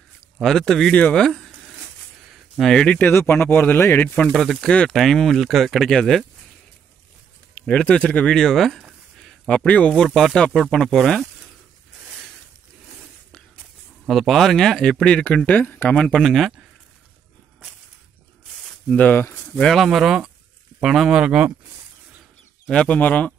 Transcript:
அடுத்த வீடியோவை நான் எடிட் எதுவும் பண்ண போகிறதில்ல. எடிட் பண்ணுறதுக்கு டைமும் கிடைக்காது. எடுத்து வச்சுருக்க வீடியோவை அப்படியே ஒவ்வொரு பார்ட்டாக அப்லோட் பண்ண போகிறேன். அதை பாருங்கள், எப்படி இருக்குன்ட்டு கமெண்ட் பண்ணுங்கள். இந்த வேளை மரம், பனை மரம், வேப்ப மரம்.